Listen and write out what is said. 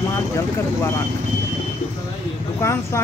माल जलकर हुआ राख। दुकान स्वामी।